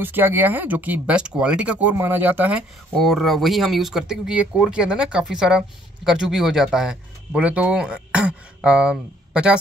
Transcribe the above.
Use किया गया है, जो कि बेस्ट क्वालिटी का कोर माना जाता है और वही हम यूज़ करते हैं, क्योंकि ये कोर के अंदर ना काफ़ी सारा करचुबी हो जाता है। बोले तो 50।